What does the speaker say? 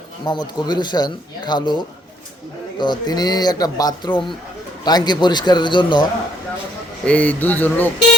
মোহাম্মদ কবির হোসেন খালু, তো তিনি একটা বাথরুম টাঙ্কি পরিষ্কারের জন্য এই দুইজন লোক।